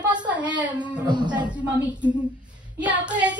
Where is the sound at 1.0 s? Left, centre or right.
Centre.